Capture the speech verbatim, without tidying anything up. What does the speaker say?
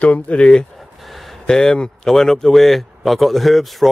Done today. Um, I went up the way I got the herbs from.